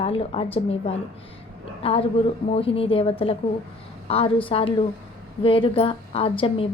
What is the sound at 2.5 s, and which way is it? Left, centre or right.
A woman's voice, left.